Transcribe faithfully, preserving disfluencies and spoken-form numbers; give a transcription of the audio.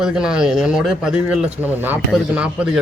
நான் என்னுடைய பதிவுகளில் சொன்ன நாற்பதுக்கு நாற்பது.